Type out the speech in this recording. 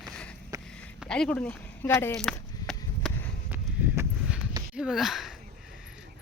अलीकडून ये, गाड्या यायला. हे बघा.